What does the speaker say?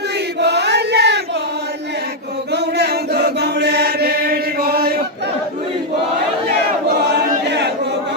दुई बल्ल्या बल्याको गौड्याउँदो गौड्या भेडी भयो। दुई बल्ल्या बल्याको।